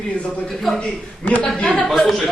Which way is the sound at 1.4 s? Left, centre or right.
Left.